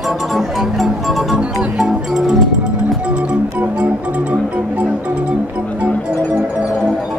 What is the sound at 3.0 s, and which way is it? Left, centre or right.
Music, right.